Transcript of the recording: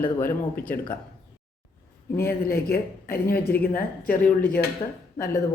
നല്ലതുപോലെ മൂപ്പിച്ചെടുക്കാം. ഇനി അതിലേക്ക് അരിഞ്ഞു വെച്ചിരിക്കുന്ന ചെറിയ ഉള്ളി ചേർത്ത് നല്ലതുപോലെ.